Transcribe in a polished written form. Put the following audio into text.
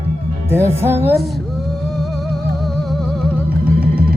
대상은.